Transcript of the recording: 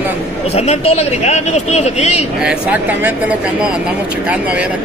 Pues andan toda la gringada, amigos tuyos aquí. Exactamente lo que andamos checando a ver.